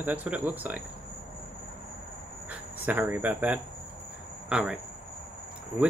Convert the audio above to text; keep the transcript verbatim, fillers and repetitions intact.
That's what it looks like. Sorry about that. Alright. With